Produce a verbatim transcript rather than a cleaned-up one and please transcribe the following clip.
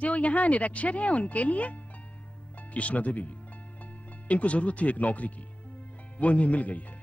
जो यहाँ निरक्षर हैं उनके लिए। कृष्णा देवी, इनको जरूरत थी एक नौकरी की, वो इन्हें मिल गई है।